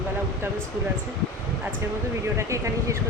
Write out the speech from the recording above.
বেলা উঠতে হবে, স্কুল আছে। আজকের মতো ভিডিওটাকে এখানেই শেষ।